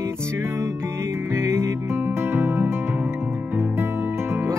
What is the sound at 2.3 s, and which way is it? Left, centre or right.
Music, right.